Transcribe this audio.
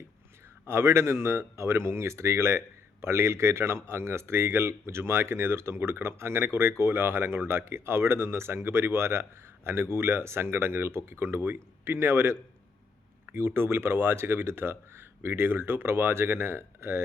അവിടെ നിന്ന് അവർ മുങ്ങി. സ്ത്രീകളെ പള്ളിയിൽ കയറ്റണം, അങ്ങ് സ്ത്രീകൾ ജുമായ്ക്ക് നേതൃത്വം കൊടുക്കണം, അങ്ങനെ കുറേ കോലാഹലങ്ങളുണ്ടാക്കി. അവിടെ നിന്ന് സംഘപരിവാര അനുകൂല സംഘടനകൾ പൊക്കിക്കൊണ്ടുപോയി. പിന്നെ അവർ യൂട്യൂബിൽ പ്രവാചക വിരുദ്ധ വീഡിയോകളിട്ടു. പ്രവാചകന്